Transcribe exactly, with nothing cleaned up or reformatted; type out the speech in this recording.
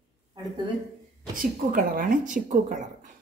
അടുത്തത് ചിക്കു കളറാണ്, ചിക്കു കളർ.